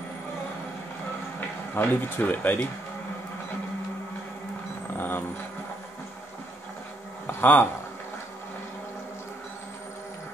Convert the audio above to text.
I'll leave you to it, baby. Aha!